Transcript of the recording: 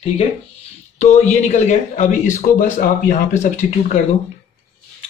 ठीक है, तो ये निकल गया। अभी इसको बस आप यहाँ पे सब्सटीट्यूट कर दो।